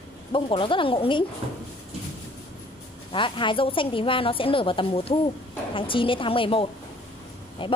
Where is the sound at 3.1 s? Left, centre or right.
Centre.